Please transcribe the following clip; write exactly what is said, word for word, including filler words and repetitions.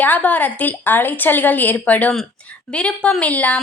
வியாபாரத்தில் அலைச்சல்கள் ஏற்படும். விருப்பம் இல்லாமல்.